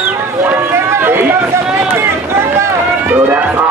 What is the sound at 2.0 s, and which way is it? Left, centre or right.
Speech, right.